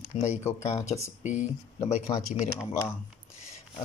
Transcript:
នៃគោលការណ៍72ដើម្បីក្លាយជាមេដឹកនាំល្អ។